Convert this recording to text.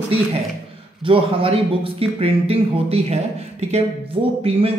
होती है, जो हमारी बुक्स की प्रिंटिंग होती है, ठीक है, वो प्रीमियम।